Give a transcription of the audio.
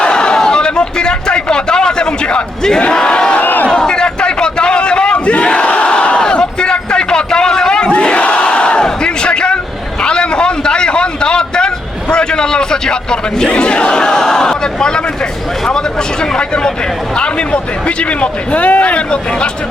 তাহলে মুক্তির একটাই পথ, দাওয়াত এবং জিহাদ। মুক্তির একটাই পথ, দাওয়াত এবং মুক্তির একটাই পথ, দাওয়াত এবং দিন শেখেন, আলেম হন, দায়ী হন, দাওয়াত দেন, প্রয়োজন আল্লাহর রাস্তায় জিহাদ করবেন। আমাদের পার্লামেন্টে, আমাদের প্রশাসন ভাইদের মধ্যে, আর্মির মধ্যে, বিজিবির মধ্যে, র্যাবের মধ্যে, রাষ্ট্রের।